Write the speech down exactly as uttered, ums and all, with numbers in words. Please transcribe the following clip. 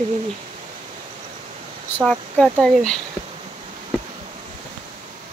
ಸಖತ್ತಾಗಿದೆ.